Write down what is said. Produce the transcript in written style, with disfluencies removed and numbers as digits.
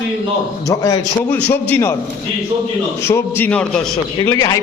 নর। সবুজ সবজি নর। জি, সবজি নর। সবজি নর দর্শক, এগুলো কি হাই?